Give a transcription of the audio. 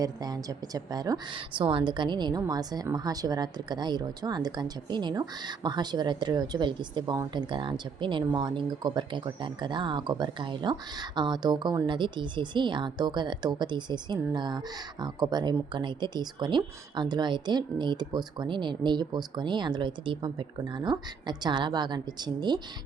నెరవేరుతాయని చెప్పి చెప్పారు. సో అందుకని నేను మహాశివరాత్రి కదా ఈరోజు, అందుకని చెప్పి నేను మహాశివరాత్రి రోజు వెలిగిస్తే బాగుంటుంది కదా అని చెప్పి నేను మార్నింగ్ కొబ్బరికాయ కొట్టాను కదా, ఆ కొబ్బరికాయలో తోక ఉన్నది తీసేసి, ఆ తోక తీసేసి ఉన్న కొబ్బరి ముక్కనైతే తీసుకొని అందులో అయితే నెయ్యి పోసుకొని అందులో అయితే దీపం పెట్టుకున్నాను. నాకు చాలా బాగా అనిపించింది.